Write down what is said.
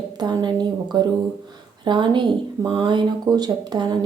చెప్తానని ఒకరు, రానీ మా ఆయనకు చెప్తానని.